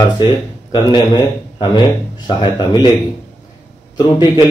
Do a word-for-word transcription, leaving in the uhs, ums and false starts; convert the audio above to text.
से करने में हमें सहायता मिलेगी। त्रुटि के।